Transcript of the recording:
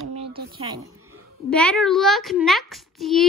Made in China. Better luck next year.